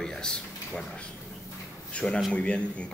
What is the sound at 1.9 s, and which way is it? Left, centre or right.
Speech, centre.